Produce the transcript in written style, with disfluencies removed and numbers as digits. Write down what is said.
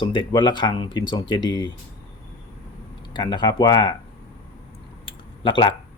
สมเด็จวัดระฆังพิมพ์ทรงเจดีย์ กันนะครับว่า หลัก